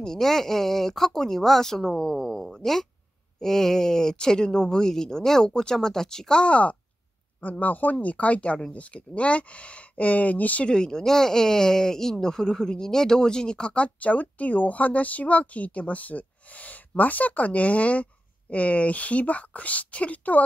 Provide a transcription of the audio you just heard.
にね、過去には、そのね、チェルノブイリのね、お子ちゃまたちが、まあ、本に書いてあるんですけどね、2種類のね、陰のフルフルにね、同時にかかっちゃうっていうお話は聞いてます。まさかね、被爆してるとは。